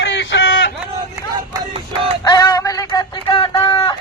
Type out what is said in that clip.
পরিষদ, এই আওয়ামী লীগের ঠিকানা।